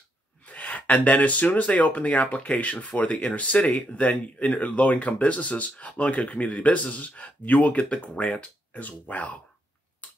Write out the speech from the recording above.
And then as soon as they open the application for the inner city, then low-income businesses, low-income community businesses, you will get the grant as well.